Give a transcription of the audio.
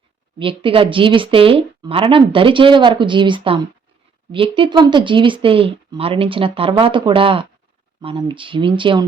వ్యక్తిగా జీవిస్తే మరణం దరిచేరే వరకు జీవిస్తాం. వ్యక్తిత్వంతో జీవిస్తే మరణించిన తర్వాత కూడా మనం జీవించే.